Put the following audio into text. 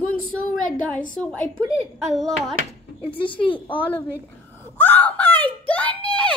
Going so red, guys. So I put it a lot. It's literally all of it. Oh my goodness!